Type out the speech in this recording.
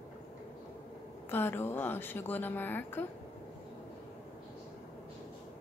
Parou, ó, chegou na marca.